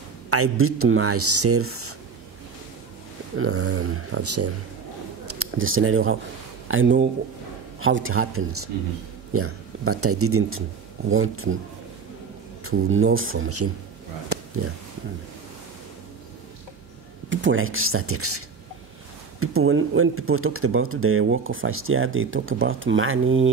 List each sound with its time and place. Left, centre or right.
0.3 s speech: right
3.3 s speech: right
12.6 s speech: right
17.3 s speech: right
19.4 s speech: right